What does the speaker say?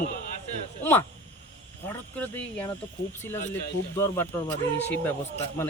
উমা, হঠাৎ করে দেখি এখানে তো খুব চিল্লাচিল্লি, খুব দরবার টরবার, এই সেই ব্যবস্থা মানে।